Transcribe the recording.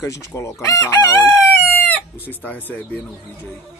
Que a gente colocar no canal aí, você está recebendo o vídeo aí.